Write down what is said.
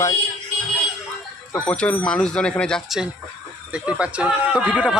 তো প্রচুর মানুষজন এখানে যাচ্ছে, দেখতেই পাচ্ছে। তো ভিডিওটা।